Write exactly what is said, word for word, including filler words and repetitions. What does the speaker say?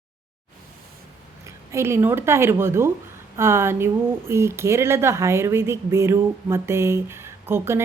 ಇಲ್ಲಿ ನೋಡ್ತಾ ಇರ್ಬೋದು ನೀವು ಈ ಕೇರಳದ ಆಯುರ್ವೇದಿಕ್ ಬೇರು ಮತ್ತು ಕೋಕೋನಟ್.